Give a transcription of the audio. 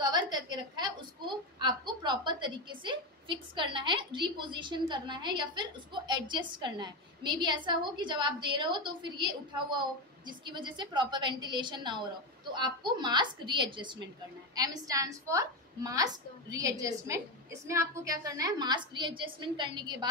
Cover करके रखा है उसको आपको प्रॉपर तरीके से फिक्स करना है, रीपोजिशन करना है या फिर उसको एडजस्ट करना है। मे बी ऐसा हो कि जब आप दे रहे हो तो फिर ये उठा हुआ हो जिसकी वजह से प्रॉपर वेंटिलेशन ना हो रहा हो, तो आपको मास्क रीएडजस्टमेंट करना है। M stands for mask readjustment. इसमें आपको क्या करना है, मास्क रीएडजस्टमेंट करने के बाद।